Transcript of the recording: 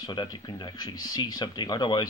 so that you can actually see something. Otherwise